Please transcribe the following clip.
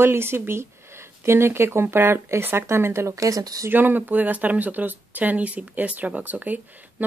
El ECB tiene que comprar exactamente lo que es. Entonces yo no me pude gastar mis otros 10 ECB extra bucks, ¿ok? No.